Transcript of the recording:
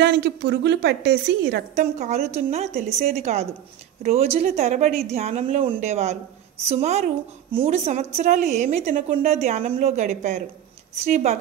దానికి పురుగులు పట్టేసి రక్తం కారుతున్నా తెలిసేది కాదు. రోజుల తరబడి ధ్యానంలో ఉండేవారు. సుమారు 3 సంవత్సరాలు ఏమీ తినకుండా ధ్యానంలో గడిపారు. శ్రీ.